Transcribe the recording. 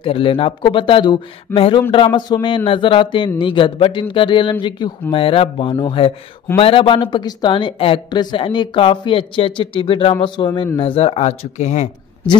कर लेना। आपको बता दूं, महरूम ड्रामा शो में नजर आते हैं निगहत, बट इनका रियल नेम जो कि हुमैरा बानो है। हुमैरा बानो पाकिस्तानी एक्ट्रेस है, यानी काफ़ी अच्छे अच्छे TV drama show में नजर आ चुके हैं।